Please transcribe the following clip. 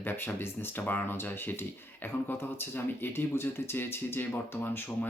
ব্যবসা বিজনেসটা বাড়ানো যায় সেটি। এখন কথা হচ্ছে যে আমি এটাই বোঝাতে চেয়েছি যে বর্তমান সময়ে।